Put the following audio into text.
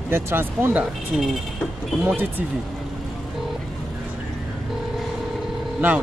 The transponder to MultiTV. Now,